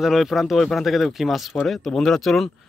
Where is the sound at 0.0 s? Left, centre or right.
Centre.